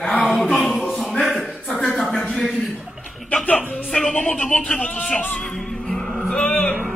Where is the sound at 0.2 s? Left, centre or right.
Centre.